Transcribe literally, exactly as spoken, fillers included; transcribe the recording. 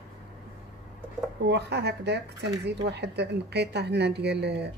واخا هكذاك تنزيد واحد النقيطه هنا ديال.